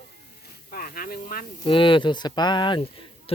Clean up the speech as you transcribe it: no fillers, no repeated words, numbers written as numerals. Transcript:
ป่าหาแมงมัน เออ สงสัยป้าน